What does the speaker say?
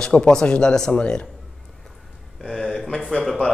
Acho que eu posso ajudar dessa maneira. Como é que foi a preparação?